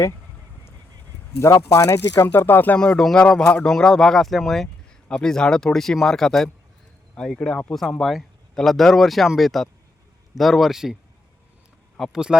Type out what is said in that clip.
जरा पाण्याची कमतरता असल्यामुळे, डोंगराळ भाग असल्यामुळे आपली झाडं थोडीशी मार खात आहेत. इकडे हापूस आंबा आहे, त्याला दरवर्षी आंबे येतात, दरवर्षी हापूसला.